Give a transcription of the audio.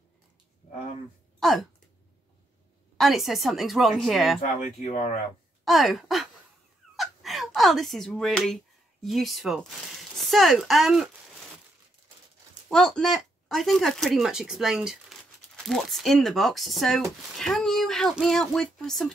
Oh. And it says something's wrong It's an here. invalid URL. Oh. Well, this is really useful. So, well, now I think I've pretty much explained what's in the box. So can you help me out with some